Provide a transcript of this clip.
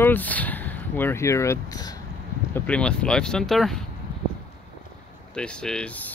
We're here at the Plymouth Life Center. This is